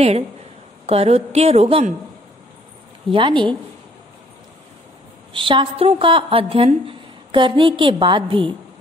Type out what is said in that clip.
करोत्यरोगम, यानी शास्त्रों का अध्ययन करने के बाद भी।